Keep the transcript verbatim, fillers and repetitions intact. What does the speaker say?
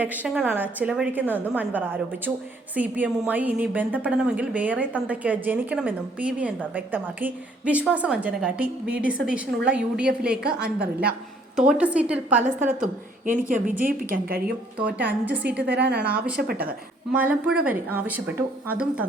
ലക്ഷങ്ങളാണ് ചിലവഴിക്കുന്നതെന്നും അൻവർ ആരോപിച്ചു. C P എമ്മുമായി ഇനി ബന്ധപ്പെടണമെങ്കിൽ വേറെ തന്തയ്ക്ക് ജനിക്കണമെന്നും പി വി അൻവർ വ്യക്തമാക്കി. വിശ്വാസവഞ്ചന കാട്ടി വി ഡി സതീശനുള്ള യു ഡി എഫിലേക്ക് അൻവറില്ല. തോറ്റ സീറ്റിൽ പല സ്ഥലത്തും എനിക്ക് വിജയിപ്പിക്കാൻ കഴിയും. തോറ്റ അഞ്ച് സീറ്റ് തരാനാണ് ആവശ്യപ്പെട്ടത്. മലമ്പുഴ വരെ ആവശ്യപ്പെട്ടു, അതും.